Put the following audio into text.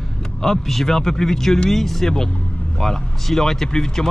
Hop, j'y vais un peu plus vite que lui, c'est bon. Voilà. S'il aurait été plus vite que moi,